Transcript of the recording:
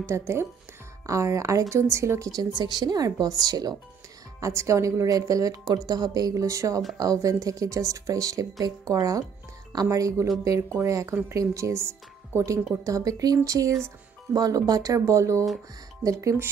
টাতে। আর আরেকজন ছিল কিচেন সেকশনে, আর বস ছিল। আজকে অনেকগুলো রেড ভেলভেট করতে হবে, এগুলো সব ওভেন থেকে just freshly bake করা। আমার এগুলো বের করে এখন cream cheese coating করতে হবে। ক্রিম চিজ বলো, বাটার বলো, দেন ক্রিম।